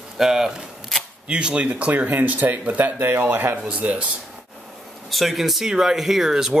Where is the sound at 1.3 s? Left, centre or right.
Right.